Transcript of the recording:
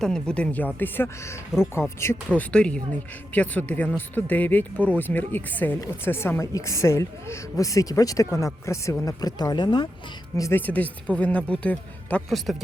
Та не буде м'ятися. Рукавчик просто рівний. 599 по розмір XL. Оце саме XL. Висить, бачите, як вона красиво наприталяна. Мені здається, десь повинна бути так просто.